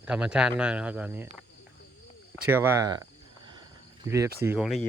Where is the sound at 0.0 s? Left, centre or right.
Centre.